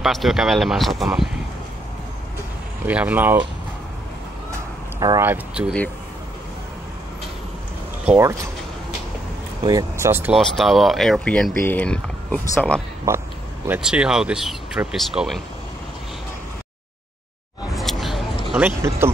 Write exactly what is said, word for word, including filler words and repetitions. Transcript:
Päästy jo kävelemään satama. We have now arrived to the port. We just lost our Airbnb in Uppsala, but let's see how this trip is going. No niin, nyt on.